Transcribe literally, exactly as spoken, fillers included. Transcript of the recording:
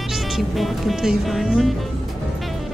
Just keep walking till you find one.